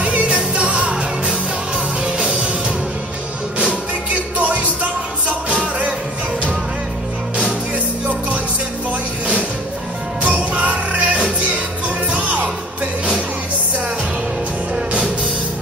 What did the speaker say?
Kumpikin toistansa paremmin. Ties jokaisen vaiheen. Kumarrettiin kun vaan peilissä.